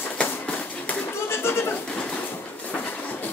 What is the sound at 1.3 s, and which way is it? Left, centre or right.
Goat, left.